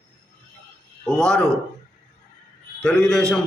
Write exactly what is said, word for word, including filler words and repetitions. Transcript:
వారు తెలుగుదేశం.